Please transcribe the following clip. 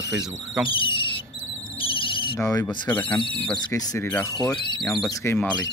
فەیسبوکەکەم داوای بەچکە دەکەن، بەچکەی سریلاک خۆر یان بەچکەی ماڵی.